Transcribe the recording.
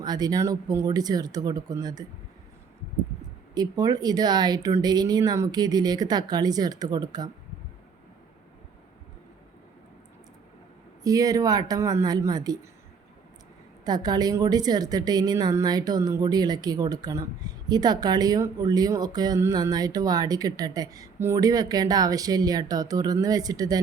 അതിനാണ് ഉപ്പും കൂടി ചേർത്ത് കൊടുക്കുന്നത്. ഇപ്പോൾ ഇത് ആയിട്ടുണ്ട്. ഇനി നമുക്ക് ഇതിലേക്ക് തക്കാളി ചേർത്ത് കൊടുക്കാം. ഈ ഒരു വാട്ടം വന്നാൽ മതി. തക്കാളിയും കൂടി ചേർത്തിട്ട് ഇനി നന്നായിട്ട് ഒന്നും കൂടി ഇളക്കി കൊടുക്കണം. ഈ തക്കാളിയും ഉള്ളിയും ഒക്കെ ഒന്ന് നന്നായിട്ട് വാടി കിട്ടട്ടെ. മൂടി വെക്കേണ്ട ആവശ്യമില്ല കേട്ടോ. തുറന്ന് വെച്ചിട്ട് തന്നെ.